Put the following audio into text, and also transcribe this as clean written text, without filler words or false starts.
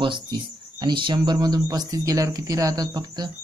35. आणि 100मधून 35 गेल्यावर किती राहतात फक्त?